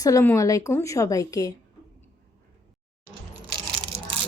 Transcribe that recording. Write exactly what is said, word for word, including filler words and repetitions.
আসসালামু আলাইকুম সবাইকে।